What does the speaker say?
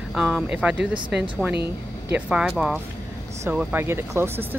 If I do the spend 20, get 5 off. So if I get it closest to